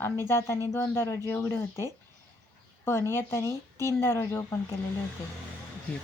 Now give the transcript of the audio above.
आम्ही जाताना दोन दरवाजे उघडे होते, पण येताना तीन दरवाजे ओपन केलेले होते.